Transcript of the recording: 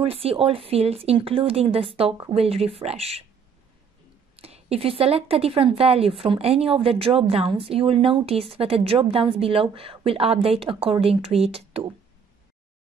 You will see all fields, including the stock, will refresh. If you select a different value from any of the drop-downs, you will notice that the drop-downs below will update according to it too.